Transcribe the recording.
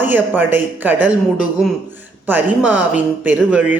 படை கடல் முடுகும் பரிமாவின் பெருவெள்ள.